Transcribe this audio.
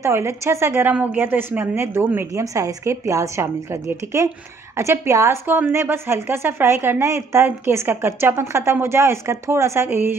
तो ऑयल अच्छा सा गर्म हो गया तो इसमें हमने 2 मीडियम साइज़ के प्याज शामिल कर दिए, ठीक है। अच्छा, प्याज को हमने बस हल्का सा फ्राई करना है, इतना कि इसका कच्चापन ख़त्म हो जाए, इसका थोड़ा सा ये।